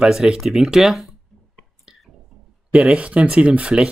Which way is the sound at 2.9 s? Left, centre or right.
Right.